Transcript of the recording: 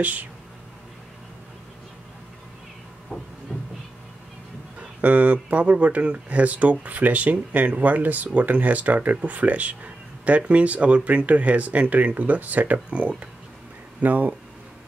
Power button has stopped flashing and wireless button has started to flash. That means our printer has entered into the setup mode. Now